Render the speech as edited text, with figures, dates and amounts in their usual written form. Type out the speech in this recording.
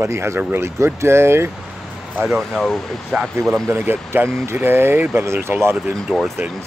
Everybody has a really good day. I don't know exactly what I'm going to get done today, but there's a lot of indoor things.